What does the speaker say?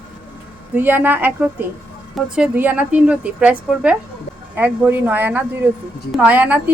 2 আনা 1 রতি হচ্ছে 2 আনা 3 রতি। প্রাইস পড়বে 1 ভরি 9 আনা 2 রতি। 9 আনা।